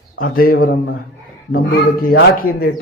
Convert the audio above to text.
ಆ ದೇವರನ್ನು ನಂಬುವುದಕ್ಕೆ ಯಾಕೆ ಹಿಂದೆ?